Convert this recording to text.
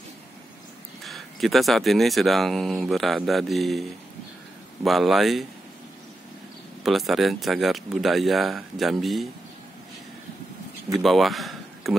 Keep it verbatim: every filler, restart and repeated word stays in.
Kita saat ini sedang berada di Balai Pelestarian Cagar Budaya Jambi di bawah.